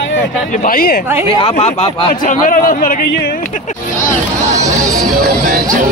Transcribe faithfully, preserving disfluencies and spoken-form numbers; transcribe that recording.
ये भाई है? नहीं, आप आप आप, आप। अच्छा, मेरा नाम मर गई है।